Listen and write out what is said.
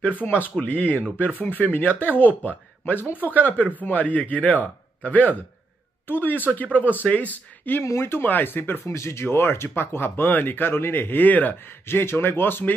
Perfume masculino, perfume feminino, até roupa. Mas vamos focar na perfumaria aqui, né? Ó. Tá vendo? Tudo isso aqui para vocês e muito mais. Tem perfumes de Dior, de Paco Rabanne, Carolina Herrera. Gente, é um negócio meio